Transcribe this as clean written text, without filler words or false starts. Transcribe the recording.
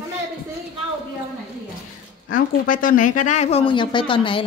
ถ้าแม่ไปซื้อเหล้าเบียร์วันไหนอีกอะ เอากูไปตอนไหนก็ได้ พวกมึงอยากไปตอนไหน